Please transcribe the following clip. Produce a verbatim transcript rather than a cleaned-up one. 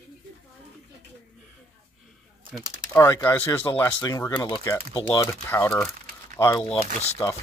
All right, guys, here's the last thing we're gonna look at. Blood powder. I love this stuff.